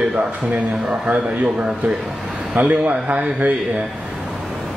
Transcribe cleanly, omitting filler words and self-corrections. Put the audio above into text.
的充电线盒，还是在右边对的。然后另外它还可以。